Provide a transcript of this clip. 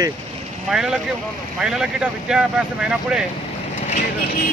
మహిళలకి విద్యాభ్యాసం అయినప్పుడే ఈ.